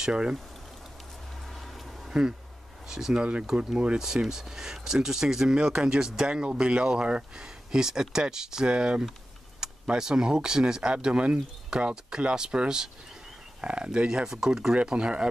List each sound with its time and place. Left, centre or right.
0.0 s speech: centre
1.5 s a sound: centre
2.9 s speech: centre
9.6 s computer keyboard: centre
9.9 s speech: centre